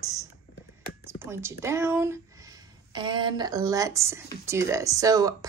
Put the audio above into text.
Let's point you down and let's do this. So